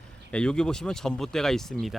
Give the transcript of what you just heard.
예, 여기 보시면 전봇대가 있습니다.